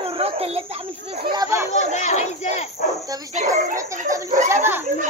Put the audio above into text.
الروت اللي انت عامل فيه شبه؟ أيوه ده عايزاه. طب مش ده كان الروت اللي انت عامل فيه شبه؟